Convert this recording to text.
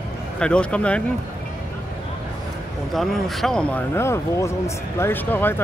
Kai Dorsch kommt da hinten. Und dann schauen wir mal, ne, wo es uns gleich noch weiter.